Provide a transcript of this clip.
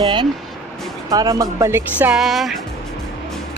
Para magbalik sa